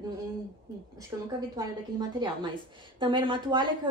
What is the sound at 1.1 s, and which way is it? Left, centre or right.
A woman's voice, centre.